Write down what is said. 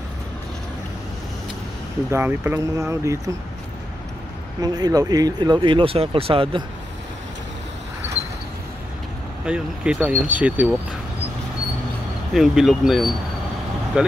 Ang dami palang mga ano dito. Mga ilaw, ilaw, ilaw sa kalsada. Ayun, kita yun, City Walk. Yung bilog na yun. Galing.